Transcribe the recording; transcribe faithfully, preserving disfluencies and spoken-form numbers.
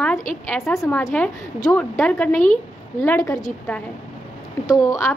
एक ऐसा समाज है जो डर कर नहीं, लड़ कर जीतता है। तो आप।